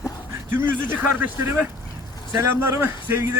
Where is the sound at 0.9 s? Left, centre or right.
Right.